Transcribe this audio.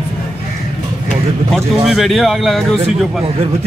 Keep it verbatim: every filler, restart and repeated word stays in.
और तू भी बैठी है आग लगा के उसी के ऊपर। अगरबत्ती।